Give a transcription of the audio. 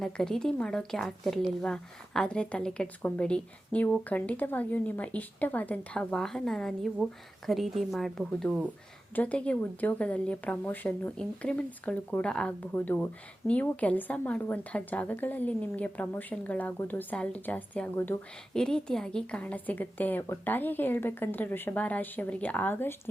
ಖರೀದಿ ಮಾಡೋಕ್ಕೆ ಆಗ್ತಿರ್ಲಿಲ್ವಾ? ಆದರೆ ತಲೆ ಕೆಡಿಸ್ಕೊಬೇಡಿ, ನೀವು ಖಂಡಿತವಾಗಿಯೂ ನಿಮ್ಮ ಇಷ್ಟವಾದಂತಹ ವಾಹನನ ನೀವು ಖರೀದಿ ಮಾಡಬಹುದು. ಜೊತೆಗೆ ಉದ್ಯೋಗದಲ್ಲಿ ಪ್ರಮೋಷನ್ನು, ಇನ್ಕ್ರಿಮೆಂಟ್ಸ್ಗಳು ಕೂಡ ಆಗಬಹುದು. ನೀವು ಕೆಲಸ ಮಾಡುವಂತಹ ಜಾಗಗಳಲ್ಲಿ ನಿಮಗೆ ಪ್ರಮೋಷನ್ಗಳಾಗೋದು, ಸ್ಯಾಲ್ರಿ ಜಾಸ್ತಿ ಆಗೋದು ಈ ರೀತಿಯಾಗಿ ಕಾಣಸಿಗುತ್ತೆ. ಒಟ್ಟಾರೆಯಾಗಿ ಹೇಳ್ಬೇಕಂದ್ರೆ ವೃಷಭ ರಾಶಿಯವರಿಗೆ ಆಗಸ್ಟ್.